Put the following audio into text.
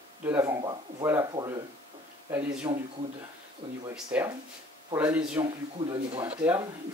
de l'avant-bras. Voilà pour la lésion du coude au niveau externe. Pour la lésion du coude au niveau interne, il